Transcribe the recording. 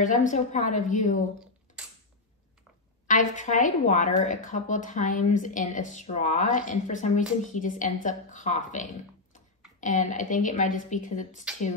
I'm so proud of you. I've tried water a couple times in a straw, and for some reason he just ends up coughing. And I think it might just be because it's too